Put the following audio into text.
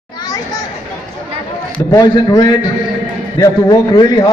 The boys in red, they have to work really hard.